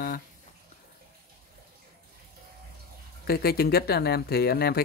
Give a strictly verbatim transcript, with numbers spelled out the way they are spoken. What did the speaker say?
cái cái chân gích đó anh em, thì anh em phải.